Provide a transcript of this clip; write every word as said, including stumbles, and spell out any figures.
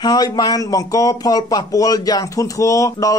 ហើយបានបង្កផលប៉ះពាល់យ៉ាងធ្ងន់ធ្ងរដល់